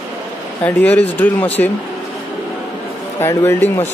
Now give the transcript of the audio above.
And here is drill machine and welding machine.